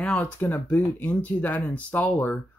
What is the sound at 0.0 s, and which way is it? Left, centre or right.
Speech, centre.